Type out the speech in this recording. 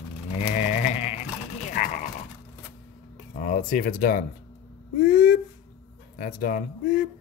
Yeah. Let's see if it's done. Whoop. That's done. Whoop.